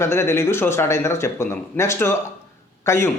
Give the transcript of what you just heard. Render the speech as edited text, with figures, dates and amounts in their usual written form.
పెద్దగా తెలియదు, show start అయిన తర్వాత చెప్పుకుందాం. నెక్స్ట్ కయ్యూమ్.